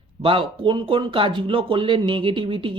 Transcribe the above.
বা কোন কোন কাজগুলো করলে নেগেটিভিটি।